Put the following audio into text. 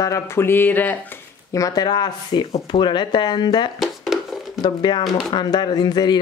Andare a pulire i materassi oppure le tende, dobbiamo andare ad inserire.